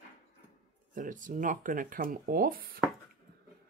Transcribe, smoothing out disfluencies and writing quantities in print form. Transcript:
that it's not going to come off.